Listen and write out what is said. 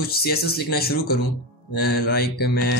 कुछ CSS लिखना शुरू करूं, लाइक मैं।